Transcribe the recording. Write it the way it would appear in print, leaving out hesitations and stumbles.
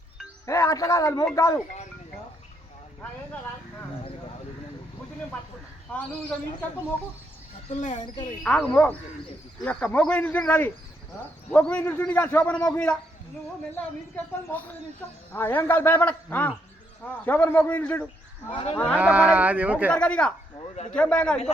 ఏ అట్లా కాదు, అది మోకు కాదు. ఆగు, ఈ యొక్క మోకు మీద నిల్చుండు రవి, మోకు మీద నిల్చుండి కాదు, శోభన మోకు మీద. ఏం కాదు, భయపడ. శోభన మోకు మీద నిల్చుడు. అది ఓకే. జరగదు ఇక, నీకేం భయం కాదు.